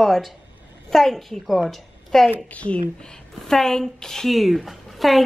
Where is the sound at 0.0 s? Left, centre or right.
Centre.